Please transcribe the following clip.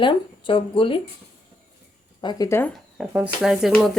চপগুলি, বাকিটা এখন স্লাইসের মধ্যে।